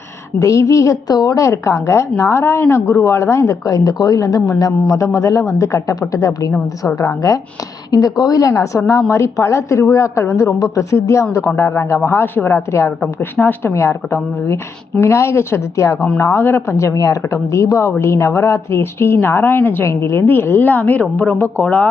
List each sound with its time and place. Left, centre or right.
0.3 s speech: left
2.4 s speech: left
7.9 s a woman's voice: left
16.7 s a woman's voice: left
20.2 s a woman's voice: left